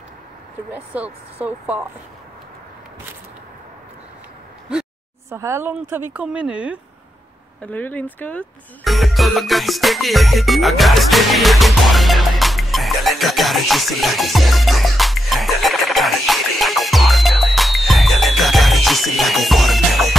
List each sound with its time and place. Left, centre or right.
0.7 s speech: centre
5.3 s speech: centre
7.6 s music: centre